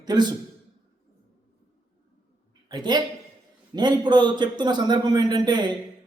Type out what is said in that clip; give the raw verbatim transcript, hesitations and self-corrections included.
తెలుసు. అయితే నేను ఇప్పుడు చెప్తున్న సందర్భం ఏంటంటే.